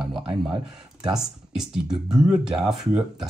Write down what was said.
Nur einmal. Das ist die Gebühr dafür, dass